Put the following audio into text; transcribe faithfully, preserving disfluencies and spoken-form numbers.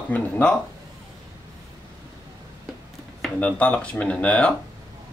من هنا، أنا انطلقت من هنايا.